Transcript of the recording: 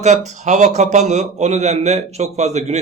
Fakat hava kapalı, o nedenle çok fazla güneş